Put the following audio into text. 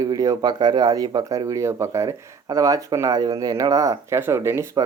Video பார்க்காரு, ஆதியை பார்க்காரு, video பார்க்காரு. அதை watch பண்ண ஆதி வந்து என்னடா கேசவ் டென்னிஸ்.